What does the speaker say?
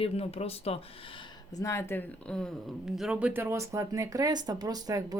Потрібно просто, знаєте, робити розклад не крест, а просто якби.